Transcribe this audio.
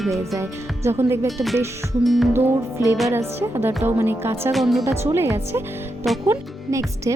হয়ে যায়। যখন দেখবে একটা বেশ সুন্দর ফ্লেভার আসছে, আদাটাও মানে কাঁচা গন্ধটা চলে গেছে, তখন নেক্সট স্টেপ।